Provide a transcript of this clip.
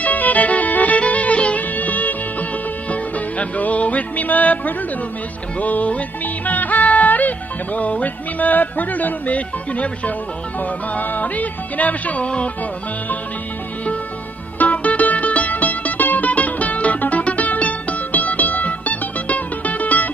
Come go with me, my pretty little miss. Come go with me, my honey. Come go with me, my pretty little miss. You never shall want for money. You never shall want for money.